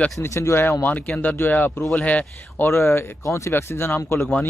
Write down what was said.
Vaccination जो है Oman के अंदर जो है अप्रूवल है और कौन सी वैक्सीनेशन हमको लगवानी।